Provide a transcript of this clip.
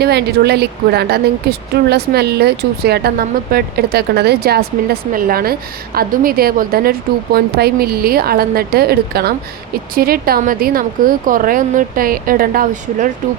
വേണ്ടിയിട്ടുള്ള ലിക്വിഡാണ്. നിങ്ങൾക്ക് ഇഷ്ടമുള്ള സ്മെല്ല് ചൂസ് ചെയ്യാം. നമ്മളിപ്പോൾ എടുത്തേക്കണത് ജാസ്മിന്റെ സ്മെല്ലാണ്. അതും ഇതേപോലെ തന്നെ ഒരു 2.5 മില്ലി അളന്നിട്ട് എടുക്കണം. ഇച്ചിരി ഇട്ടാൽ മതി, നമുക്ക് കുറേ ഒന്നും ഇടേണ്ട ആവശ്യമില്ല. ഒരു 2.